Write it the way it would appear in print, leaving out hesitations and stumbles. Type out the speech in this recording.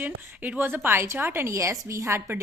It was a pie chart, and yes, we had